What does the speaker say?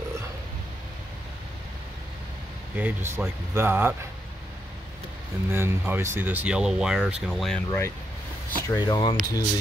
Okay, just like that. And then obviously this yellow wire is going to land right straight on to